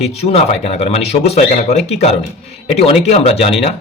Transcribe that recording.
চুনা পায়খানা করে, মানে সবুজ পায়খানা করে কি কারণে, এটি অনেকেই আমরা জানি না।